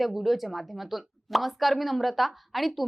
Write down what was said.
या व्हिडिओच्या माध्यमातून. नमस्कार, मी नम्रता आणि तुम्ही.